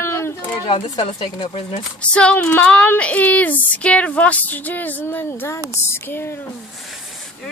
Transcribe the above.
Here, John, this fella's taking no prisoners. So Mom is scared of ostriches and then Dad's scared of...